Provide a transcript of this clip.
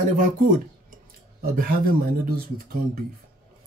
And if I could, I'll be having my noodles with corned beef.